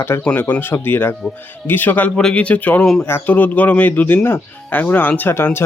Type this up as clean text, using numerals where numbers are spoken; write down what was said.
খাটের কোণে কোণে সব দিয়ে রাখবো। গ্রীষ্মকাল পড়ে গিয়েছে চরম, এত রোদ গরম এই দুদিন না, একবারে আনছা টানছা।